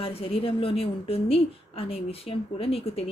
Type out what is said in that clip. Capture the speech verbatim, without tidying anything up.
వారి శరీరంలోనే ఉంటుంది అనే విషయం కూడా నీకు తెలియ.